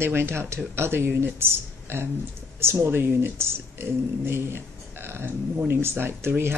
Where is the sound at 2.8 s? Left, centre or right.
Right.